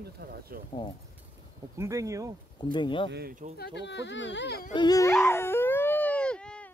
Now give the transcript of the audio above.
다 나죠. 어. 굼벵이요. 굼벵이야? 네, 저거 커지면 이제 약간.